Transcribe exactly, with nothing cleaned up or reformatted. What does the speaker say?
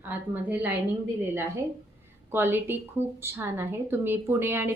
आतमध्ये लायनिंग दिलेलं आहे. क्वालिटी खूप छान आहे. तुम्ही पुणे आणि